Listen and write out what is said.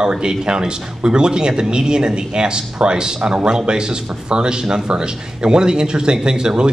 Broward, Dade counties. We were looking at the median and the ask price on a rental basis for furnished and unfurnished. And one of the interesting things that really